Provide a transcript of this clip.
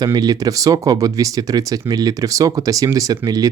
мл соку або 230 мл соку та 70 мл.